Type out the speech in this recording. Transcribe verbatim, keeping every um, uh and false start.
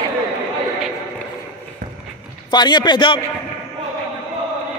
Farinha perdeu.